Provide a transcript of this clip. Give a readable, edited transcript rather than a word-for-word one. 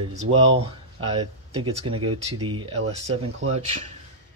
As well. I think it's going to go to the LS7 clutch.